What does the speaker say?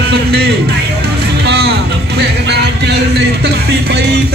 សុនីបាទពាក់កណ្ដាលផ្លូវនៃទឹកទី3។